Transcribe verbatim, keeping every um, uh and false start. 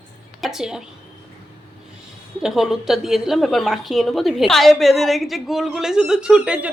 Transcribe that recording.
আছে হলুদটা দিয়ে দিলাম, এবার মাখিয়ে নেবো। পায়ে বেঁধে রেখেছি, গুলগুলে শুধু ছুটে।